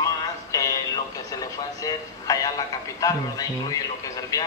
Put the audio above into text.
Más lo que se le fue a hacer allá en la capital, ¿verdad? Incluye lo que es el viaje.